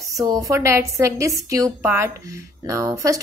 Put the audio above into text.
So for that, select this tube part. Now first